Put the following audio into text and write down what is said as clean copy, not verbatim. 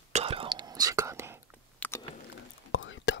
촬영 시간이 거의 다